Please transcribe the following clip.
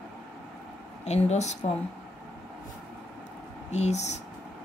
Endosperm is.